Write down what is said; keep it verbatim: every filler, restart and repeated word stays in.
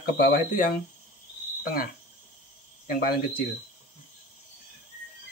Ke bawah itu yang tengah, yang paling kecil.